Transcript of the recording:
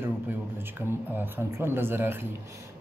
روپۍ وکړه چې کوم آغا خان 14,000 اخلي.